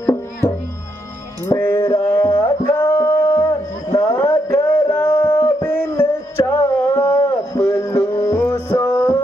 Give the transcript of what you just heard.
मेरा खाना खराब इन चापलूसों।